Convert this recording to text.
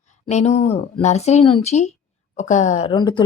నేను నర్సరీ నుంచి ఒక 2.